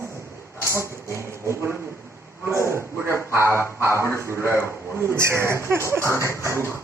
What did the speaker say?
ผมก็ ไม่ได้ผ่าบริสุทธิ์เลยโอ้โห